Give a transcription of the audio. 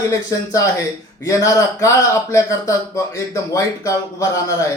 इलेक्शनचा आहे. येणारा काळ आपल्याकरता एकदम वाईट काळ उभा राहणार आहे.